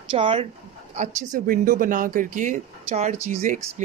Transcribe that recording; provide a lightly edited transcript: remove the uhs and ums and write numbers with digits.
चार अच्छे से विंडो बना करके चार चीज़ें एक्सप्लेन।